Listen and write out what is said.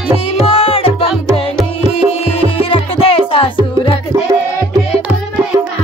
मोड़ पंपनी रख दे सासू रख दे।